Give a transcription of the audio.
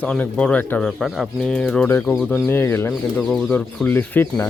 অনেক বড় একটা ব্যাপার। আপনি রোডে কবুতর নিয়ে গেলেন কিন্তু কবুতর ফুললি ফিট না।